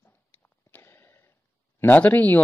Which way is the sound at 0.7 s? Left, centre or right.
Left.